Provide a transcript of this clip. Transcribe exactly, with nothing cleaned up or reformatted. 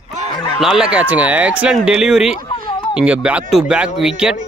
நல்ல கேட்சுங்க, excellent delivery. இங்கே back to back wicket.